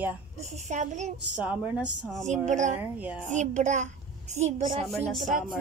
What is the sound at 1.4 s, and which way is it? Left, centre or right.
Speech, centre.